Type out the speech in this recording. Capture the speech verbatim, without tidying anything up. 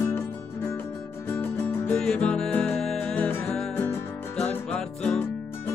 Wyjebane tak bardzo.